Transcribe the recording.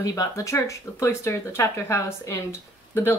He bought the church, the cloister, the chapter house, and the building.